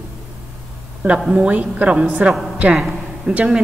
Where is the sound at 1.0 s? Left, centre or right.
Centre.